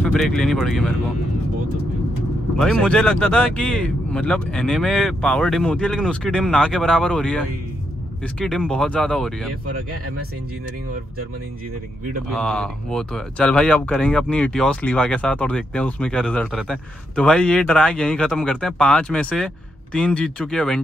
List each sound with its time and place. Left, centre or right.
0.0 s speech: centre
2.6 s speech: centre
9.7 s speech: right
12.4 s speech: centre